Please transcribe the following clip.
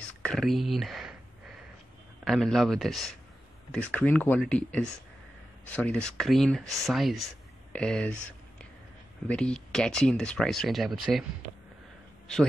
Screen, I'm in love with this. The screen quality is, sorry, the screen size is very catchy in this price range, I would say. So.